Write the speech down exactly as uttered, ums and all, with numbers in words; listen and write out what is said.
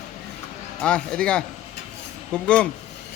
আয় এদিকে আয়। কুমকুম।